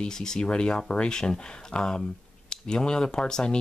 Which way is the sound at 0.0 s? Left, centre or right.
Centre.